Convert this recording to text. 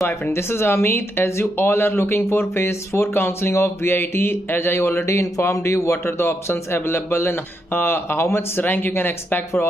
Hi friend, this is Amit. As you all are looking for phase 4 counseling of VIT, as I already informed you what are the options available and how much rank you can expect for